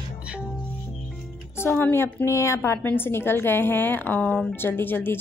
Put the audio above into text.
सो हम ये अपने अपार्टमेंट से निकल गए हैं और जल्दी जल्दी।